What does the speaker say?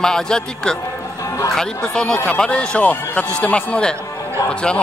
アジアティックカリプソのキャバレーショー復活してますので、こちらの